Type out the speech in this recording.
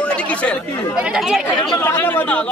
এটা কিসের?